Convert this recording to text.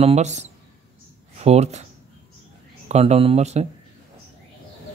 Numbers, fourth quantum numbers है।